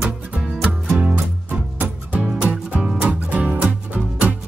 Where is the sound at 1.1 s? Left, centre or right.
Right.